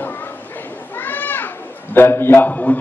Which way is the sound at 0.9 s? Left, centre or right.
Left.